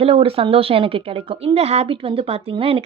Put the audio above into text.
அதில் ஒரு சந்தோஷம் எனக்கு கிடைக்கும். இந்த ஹேபிட் வந்து பார்த்தீங்கன்னா எனக்கு.